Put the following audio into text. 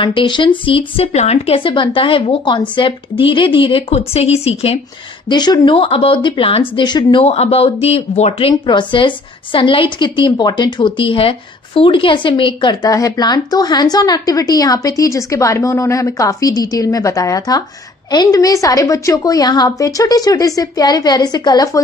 Plantation, seed से plant कैसे बनता है, वो कॉन्सेप्ट धीरे धीरे खुद से ही सीखें। They should know about the plants, they should know about the watering process, sunlight कितनी इंपॉर्टेंट होती है, फूड कैसे मेक करता है प्लांट। तो hands on activity यहाँ पे थी जिसके बारे में उन्होंने हमें काफी डिटेल में बताया था। एंड में सारे बच्चों को यहाँ पे छोटे छोटे से प्यारे प्यारे से कलरफुल।